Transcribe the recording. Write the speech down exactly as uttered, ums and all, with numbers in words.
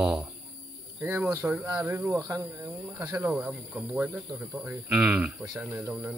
Enge mo soi a ri ruwa khan ka se lo ka buai vek to to hi. Ừ. Pawisa nei lo nan.